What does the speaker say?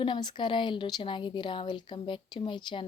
ನಮಸ್ಕಾರ, ಎಲ್ಲರೂ ಚೆನ್ನಾಗಿದ್ದೀರಾ? Welcome back to my channel.